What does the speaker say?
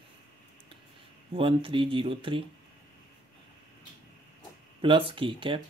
1303 plus k cap.